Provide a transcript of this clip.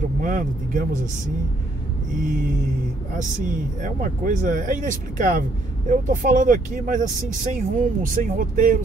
Humano, digamos assim. E assim, é uma coisa, é inexplicável. Eu estou falando aqui, mas assim, sem rumo, sem roteiro.